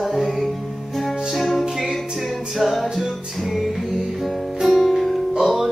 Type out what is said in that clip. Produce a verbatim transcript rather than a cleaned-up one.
ฉันคิดถึงเธอทุกที โอ้